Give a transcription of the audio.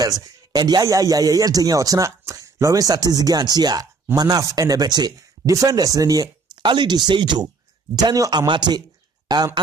And yayayaya yɛ den a ɔkyena Lawrence Atizigi ankye a Manaf ɛna ɛbɛkye. Defenders no nie: Alidu Seidu, Daniel Amate.